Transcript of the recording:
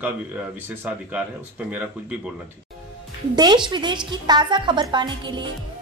विशेषाधिकार है, उस पर मेरा कुछ भी बोलना ठीक। देश विदेश की ताज़ा खबर पाने के लिए।